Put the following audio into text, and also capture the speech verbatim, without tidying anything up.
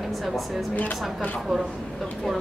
Services, we have Sankalp Forum, the forum.